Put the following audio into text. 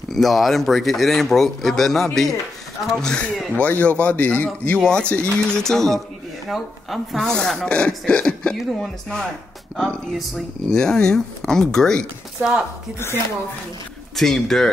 No, I didn't break it. It ain't broke. It better not be. I hope you did. Why you hope I did? You watch it. You use it too. I hope you did. Nope. I'm fine without no PlayStation. You the one that's not, obviously. Yeah, I am. I'm great. Stop. Get the camera off me. Team Dirt.